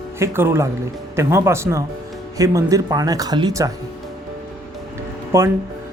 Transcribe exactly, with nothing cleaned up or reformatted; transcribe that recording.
हे करू लागले. तेव्हापासनं हे मंदिर पाण्याखालीच आहे. पण.